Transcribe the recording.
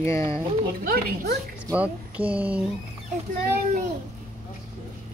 Look at the kitty. Smoking. It's mommy.